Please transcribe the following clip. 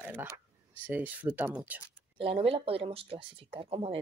Verdad, se disfruta mucho. La novela podremos clasificar como de